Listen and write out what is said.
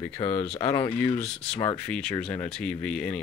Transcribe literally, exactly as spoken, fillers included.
Because I don't use smart features in a T V anyway.